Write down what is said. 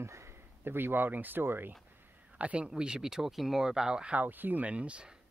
The rewilding story. I think we should be talking more about how humans